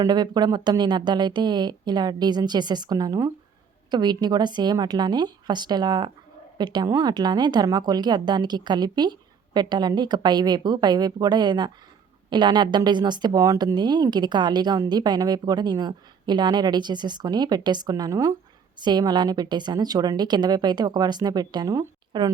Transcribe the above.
రెండో వైపు కూడా మొత్తం నేను అద్దాలు అయితే ఇలా డిజైన్ చేసేసుకున్నాను. ఇక వీటిని కూడా సేమ్ అట్లానే ఫస్ట్ ఎలా పెట్టామో అట్లానే థర్మాకోల్కి అద్దానికి కలిపి పెట్టాలండి. ఇక పై వైపు కూడా ఏదైనా ఇలానే అద్దం డిజైన్ వస్తే బాగుంటుంది. ఇంక ఇది ఖాళీగా ఉంది. పైన వైపు కూడా నేను ఇలానే రెడీ చేసేసుకొని పెట్టేసుకున్నాను. సేమ్ అలానే పెట్టేశాను చూడండి. కింద వైపు అయితే ఒక వరుసనే పెట్టాను.